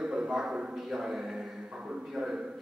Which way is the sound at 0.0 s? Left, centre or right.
Centre.